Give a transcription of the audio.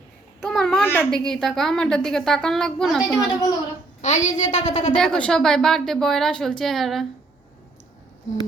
তোমার মারটার দিকেই তাকাও, আমারটার দিকে তাকান লাগবো না তোমার। দেখো সবাই বার্থডে বয়ের আসল চেহারা।